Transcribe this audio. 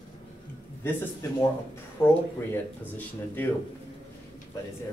This is the more appropriate position to do. But is